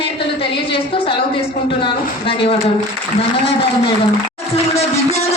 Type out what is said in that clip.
తెలియజేస్తూ సెలవు తీసుకుంటున్నాను. ధన్యవాదాలు. ధన్యవాదాలు మేడం. కూడా దివ్యాంగ.